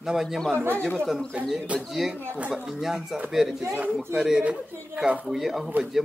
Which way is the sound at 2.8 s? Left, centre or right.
Centre.